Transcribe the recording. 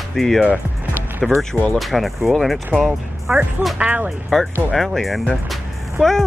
The virtual look kind of cool, and it's called Artful Alley. Artful Alley, and well,